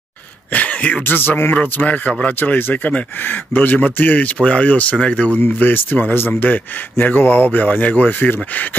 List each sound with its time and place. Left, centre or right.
0.5 s speech: left
1.0 s speech: left
4.4 s speech: left